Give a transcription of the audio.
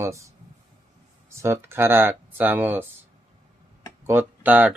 সৎখারাক চামচ, কত্তাট।